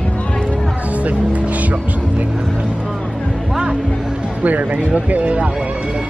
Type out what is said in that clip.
It's like a construction thing, isn't it? What? Weird, when you look at it that way, it looks